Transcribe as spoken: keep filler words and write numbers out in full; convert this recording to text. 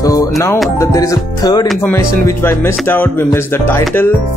So now that there is a third information which I missed out. We missed the title.